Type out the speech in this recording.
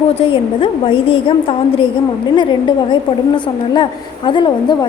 பூஜை என்பது வைதீகம், தாந்திரீகம் அப்படின்னு ரெண்டு வகைப்படும்னு சொன்னல, அதில் வந்து.